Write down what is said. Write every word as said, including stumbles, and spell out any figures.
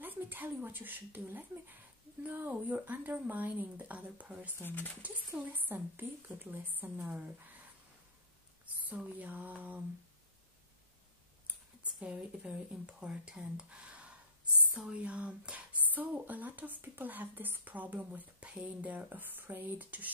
Let me tell you what you should do. Let me... No, you're undermining the other person. Just listen. Be a good listener. So yeah, it's very, very important. So yeah, so a lot of people have this problem with pain. They're afraid to